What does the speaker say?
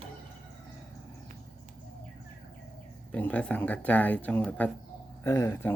เป็นพระสังกัจจายจังหวัดพัท จัง